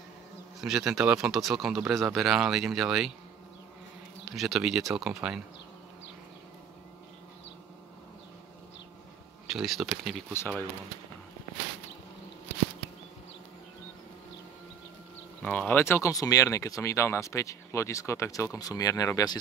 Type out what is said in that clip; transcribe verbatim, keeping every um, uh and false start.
Myslím, že ten telefón to celkom dobre zaberá, ale idem ďalej. Myslím, že to vyjde celkom fajn. Včely si to pekne vykusávajú von. No, ale celkom sú mierne, keď som ich dal naspäť v plodisko, tak celkom sú mierne, robia si